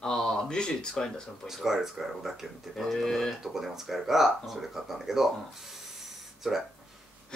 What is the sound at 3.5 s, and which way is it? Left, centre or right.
Speech, centre.